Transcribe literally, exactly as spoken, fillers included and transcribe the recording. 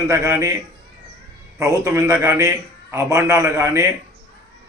మీద కానీ, ప్రభుత్వం మీద కానీ, అభాండాలు కానీ.